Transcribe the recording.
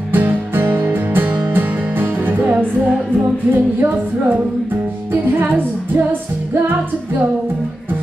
There's that lump in your throat, it has just got to go.